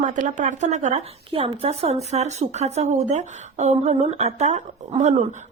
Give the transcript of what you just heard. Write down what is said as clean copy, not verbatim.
मातेला प्रार्थना करा की आमचा संसार सुखाचा होऊ द्या म्हणून. आता म्हणून.